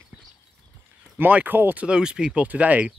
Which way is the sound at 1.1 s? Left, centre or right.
Right.